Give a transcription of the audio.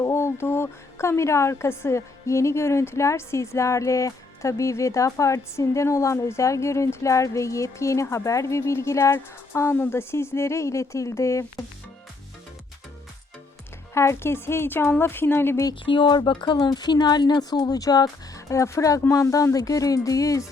Oldu. Kamera arkası yeni görüntüler sizlerle. Tabii veda partisinden olan özel görüntüler ve yepyeni haber ve bilgiler anında sizlere iletildi. Herkes heyecanla finali bekliyor. Bakalım final nasıl olacak? Fragmandan da görüldüğü